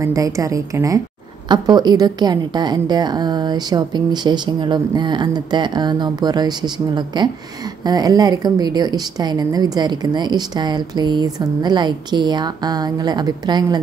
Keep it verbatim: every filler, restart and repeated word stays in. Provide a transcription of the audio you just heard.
കമൻറ്റായിട്ട് അറിയിക്കണേ. അപ്പോൾ ഇതൊക്കെയാണ് കേട്ടോ എന്റെ ഷോപ്പിംഗ് വിശേഷങ്ങളും അന്നത്തെ നോമ്പുറ വിശേഷങ്ങളൊക്കെ. എല്ലാവർക്കും വീഡിയോ ഇഷ്ടമായെന്ന് വിചാരിക്കുന്നു. ഇഷ്ടമായാൽ പ്ലീസ് ഒന്ന് ലൈക്ക് ചെയ്യുക. നിങ്ങളെ അഭിപ്രായങ്ങൾ.